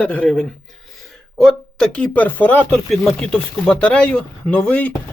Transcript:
Гривень. От такий перфоратор під макітовську батарею, новий.